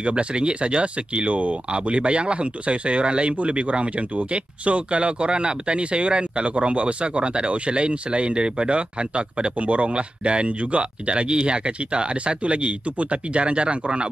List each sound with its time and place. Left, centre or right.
0.0 s speech: right
1.2 s speech: right